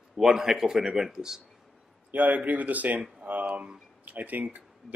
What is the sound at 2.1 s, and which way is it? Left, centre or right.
Speech, right.